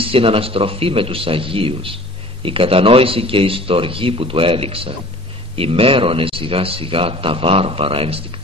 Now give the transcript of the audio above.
Συναναστροφή με τους Αγίους, η κατανόηση και η στοργή που του έδειξαν, ημέρωνε σιγά σιγά τα βάρβαρα ένστικτα.